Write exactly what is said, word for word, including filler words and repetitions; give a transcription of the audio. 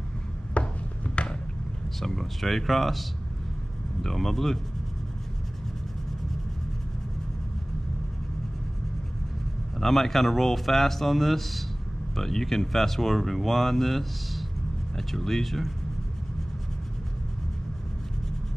All right. So I'm going straight across and doing my blue. And I might kind of roll fast on this, but you can fast forward and rewind this at your leisure.